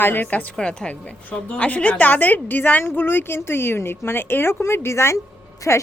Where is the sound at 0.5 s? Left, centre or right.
Centre; by 5.8 s left.